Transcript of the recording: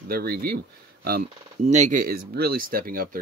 The review. NECA is really stepping up their